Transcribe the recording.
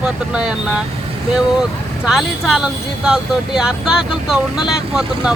పోతున్నాయన్న. మేము చాలీ చాలని జీతాలతోటి అర్ధాకలతో ఉండలేకపోతున్నాం.